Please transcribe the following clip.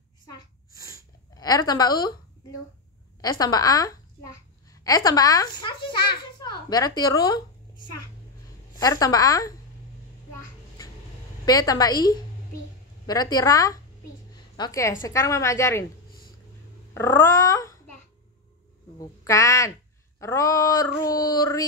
Sa. R tambah U? Lu. S tambah A? La. S tambah A? Sa. Berarti ru? Sa. R tambah A? La. P tambah I? Pi. Berarti ra? Pi. Oke, sekarang Mama ajarin. Ro. Da. Bukan. Ro, ru, ri.